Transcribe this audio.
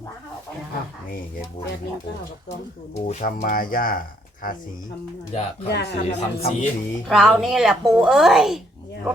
นี่ยายบุญปู่ธรรมาย่าคาสี ยากคำสีคำ คำ สี สี คราวนี้แหละปู่เอ้ย